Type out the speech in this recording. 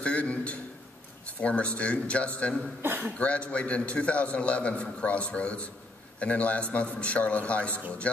Former student, Justin, graduated in 2011 from Crossroads and then last month from Charlotte High School.